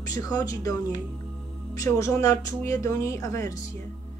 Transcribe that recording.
Przychodzi do niej. Przełożona czuje do niej awersję.